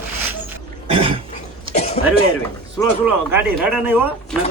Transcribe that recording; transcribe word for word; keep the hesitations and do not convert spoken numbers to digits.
હરવે હરવે, slow slow, ગાડી રડે નહીં હો.